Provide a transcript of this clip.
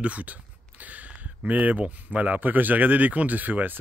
De foot. Mais bon, voilà. Après, quand j'ai regardé les comptes, j'ai fait ouais, c'est